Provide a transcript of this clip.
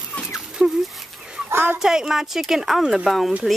I'll take my chicken on the bone, please.